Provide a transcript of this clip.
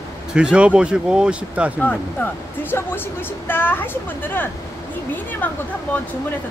드셔보시고 싶다 하신 분들. 드셔보시고 싶다 하신 분들은 이 미니망고도 한번 주문해서.